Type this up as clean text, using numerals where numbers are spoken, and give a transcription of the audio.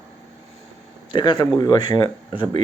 Ta karta mówi właśnie, żeby